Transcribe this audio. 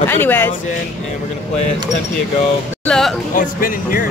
Anyways. In and we're going to play it. It's 10p a go. Look. Oh, it's been in here.